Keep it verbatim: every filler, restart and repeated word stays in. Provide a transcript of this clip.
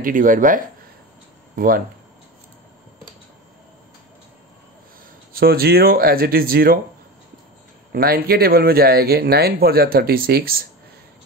Divide by one. So zero as it is zero. Nine के table में जाएंगे, nine four जा thirty six.